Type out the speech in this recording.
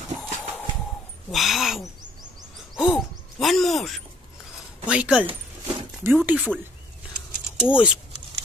Wow. Oh, one more vehicle. Beautiful. Oh, it's